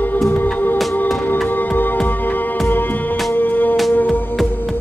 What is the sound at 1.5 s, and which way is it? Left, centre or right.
Music, left.